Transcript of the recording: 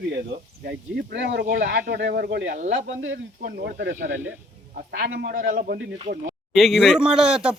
ಅದು ಜೀಪ್ ಡ್ರೈವರ್ಗಳು, ಆಟೋ ಡ್ರೈವರ್ಗಳು ಎಲ್ಲ ಬಂದು ನಿಂತ್ಕೊಂಡು ನೋಡ್ತಾರೆ ಸರ್. ಅಲ್ಲಿ ಆ ಸ್ನಾನ ಮಾಡೋರೆಲ್ಲ ಬಂದು ನಿಂತ್ಕೊಂಡು ಹೇಗಿದೆ? ಇವ್ರು ಮಾಡೋ ತಪ್ಪು.